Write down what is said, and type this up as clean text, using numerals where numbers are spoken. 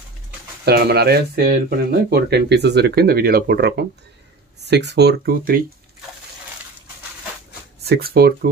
அதில் நம்ம நிறையா சேல் பண்ணியிருந்தோம். இப்போ ஒரு 10 பீசஸ் இருக்குது. இந்த வீடியோவில் போட்டிருக்கோம். 6423 642.